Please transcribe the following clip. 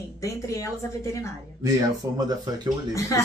Dentre elas, a veterinária. E foi uma da foi que eu olhei.